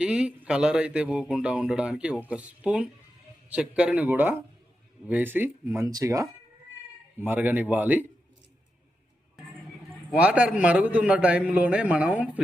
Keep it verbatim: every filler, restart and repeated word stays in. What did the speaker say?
Colour అయితే పోకుండా ఉండడానికి ఒక స్పూన్ చక్కెరని కూడా వేసి మంచిగా మరగనివ్వాలి. వాటర్ మరుగుతున్న టైంలోనే మనం.